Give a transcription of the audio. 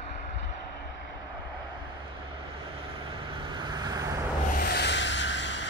(no speech)